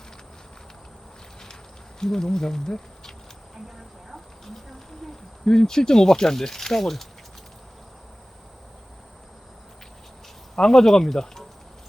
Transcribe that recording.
이거 너무 작은데? 이거 지금 7.5밖에 안 돼. 까버려. 안 가져갑니다.